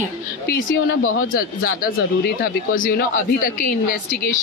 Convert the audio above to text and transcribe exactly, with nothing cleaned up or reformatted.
PC होना बहुत ज़्यादा ज़रूरी था because you know अभी तक के इन्वेस्टिगेशन।